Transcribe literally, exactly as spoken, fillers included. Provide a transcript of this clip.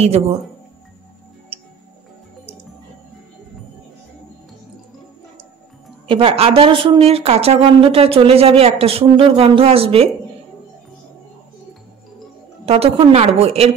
দেবো। এবার আদা রসুনের কাঁচা গন্ধটা চলে যাবে, একটা সুন্দর গন্ধ আসবে, ততক্ষণ নাড়বো। এর।